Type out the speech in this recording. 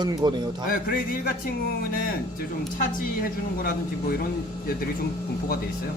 거네요, 다. 네, 그레이드 1 같은 경우는 이제 좀 차지해주는 거라든지 뭐 이런 애들이 좀 분포가 돼 있어요.